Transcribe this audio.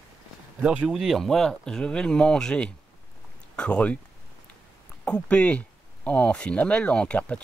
Alors je vais vous dire, moi je vais le manger cru, coupé en fines lamelles, en carpaccio.